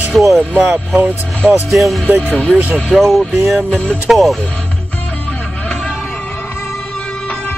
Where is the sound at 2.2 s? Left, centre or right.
Left.